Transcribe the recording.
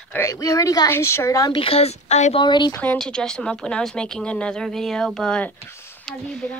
Alright, we already got his shirt on because I've already planned to dress him up when I was making another video, but... Have you been